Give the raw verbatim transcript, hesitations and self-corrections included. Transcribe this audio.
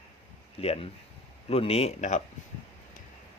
เหรียญ รุ่นนี้นะครับ